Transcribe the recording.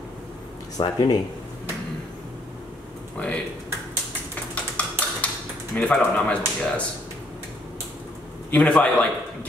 Slap your knee. Wait. I mean, if I don't know, I might as well guess. Even if I, like,